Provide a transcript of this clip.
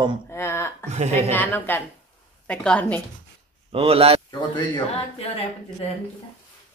แต่งงานนำกัน แต่ก่อนนี่ โอ้ หลาย Jogo to iyo.